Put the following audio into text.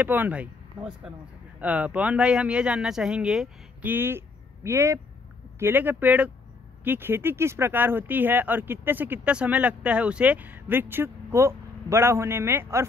पवन भाई। नमस्कार नमस्कार। पवन भाई, हम ये जानना चाहेंगे कि ये केले के पेड़ की खेती किस प्रकार होती है और कितने से कितना समय लगता है उसे वृक्ष को बड़ा होने में और।